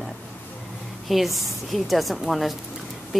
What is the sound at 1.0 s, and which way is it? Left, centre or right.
A woman's voice, centre.